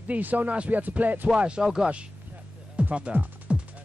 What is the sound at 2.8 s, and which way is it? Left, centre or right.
Speech, right.